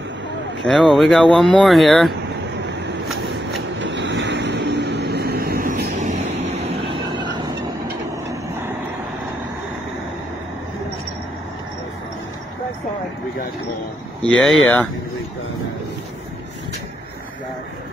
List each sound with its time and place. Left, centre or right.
0.7 s speech: centre
3.7 s vehicle: right
8.3 s vehicle: centre
14.2 s speech: centre